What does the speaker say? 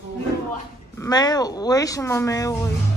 没有，为什么没有？